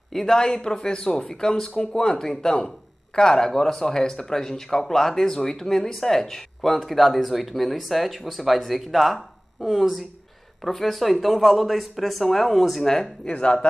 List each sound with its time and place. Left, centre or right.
0.1 s speech: centre
13.3 s speech: left